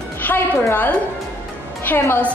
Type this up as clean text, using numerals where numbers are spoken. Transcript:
Hyperal, Hemal.